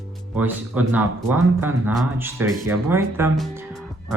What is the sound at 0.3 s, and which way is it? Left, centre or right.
Speech, centre.